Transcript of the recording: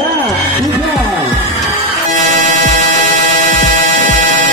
3.